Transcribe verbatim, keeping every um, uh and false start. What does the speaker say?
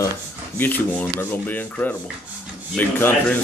Uh, get you one. They're gonna be incredible. Big country.